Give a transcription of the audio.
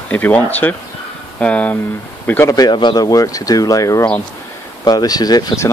if you want to. We've got a bit of other work to do later on, but this is it for tonight.